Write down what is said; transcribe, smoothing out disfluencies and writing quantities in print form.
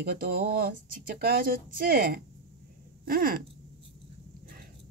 이것도 직접 까줬지? 응.